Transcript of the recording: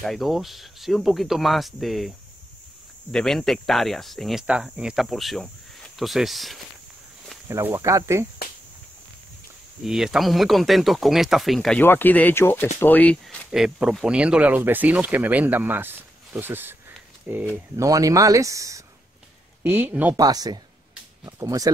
32, sí, un poquito más de 20 hectáreas en esta porción. Entonces, el aguacate. Y estamos muy contentos con esta finca. Yo aquí, de hecho, estoy proponiéndole a los vecinos que me vendan más. Entonces, no animales y no pase. Como es el